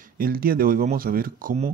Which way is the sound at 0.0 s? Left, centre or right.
Right.